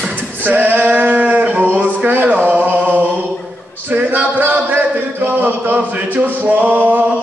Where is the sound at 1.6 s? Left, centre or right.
Right.